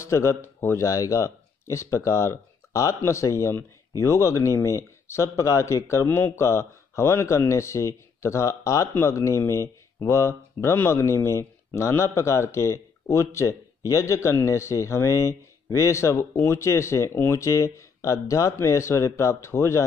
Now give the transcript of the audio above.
हस्तगत हो जाएगा। इस प्रकार आत्मसंयम योग अग्नि में सब प्रकार के कर्मों का हवन करने से तथा आत्म अग्नि में व ब्रह्म अग्नि में नाना प्रकार के उच्च यज्ञ करने से हमें वे सब ऊंचे से ऊंचे अध्यात्म ऐश्वर्य प्राप्त हो जाए।